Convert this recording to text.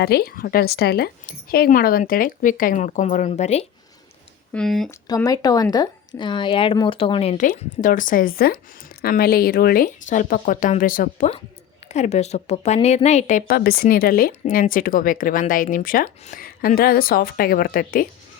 ರೀ hotel style ಹೇಗೆ ಮಾಡೋದಂತೇಳಿ ಕ್ವಿಕ್ಕಾಗಿ ನೋಡ್ಕೊಂಬರೋಣ ಬರ್ರಿ. ಟೊಮೆಟೊ ಒಂದು 2-3 ತೊಗೊಂಡೇನಿ ರೀ ದೊಡ್ಡ ಸೈಜ್. ಆಮೇಲೆ ಈರುಳ್ಳಿ, ಸ್ವಲ್ಪ ಕೊತ್ತಂಬರಿ ಸೊಪ್ಪು, ಕರಿಬೇವು ಸೊಪ್ಪು. ಪನ್ನೀರನ್ನ ಈ ಟೈಪ ಬಿಸಿ ನೀರಲ್ಲಿ ನೆನೆಸಿಟ್ಕೋಬೇಕು ರೀ ಒಂದು 5 ನಿಮಿಷ, ಅಂದ್ರೆ ಅದು ಸಾಫ್ಟಾಗಿ ಬರ್ತೈತಿ.